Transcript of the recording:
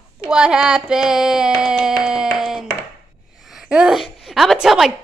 What happened? Ugh, I'm gonna tell my